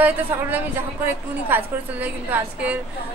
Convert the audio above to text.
তো সকালবেলা আমি যা হোক করে একটুখানি কাজ করে চলে যাই, কিন্তু আজকের